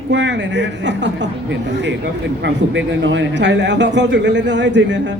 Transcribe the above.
กว้างเลยนะฮะเนี่ยผมเห็นสังเกตก็เป็นความสุขเล็กน้อยๆนะฮะ ใช่แล้วครับความสุขเล็กๆน้อยๆจริงๆนะฮะ